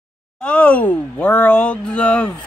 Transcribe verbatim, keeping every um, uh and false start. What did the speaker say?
Oh, world of